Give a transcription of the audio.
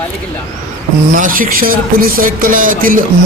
नाशिक शहर पोलीस आयुक्तालयातील.